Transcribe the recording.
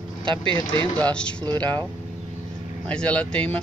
Tá perdendo a haste floral, mas ela tem uma